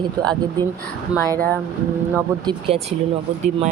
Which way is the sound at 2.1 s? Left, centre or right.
Right.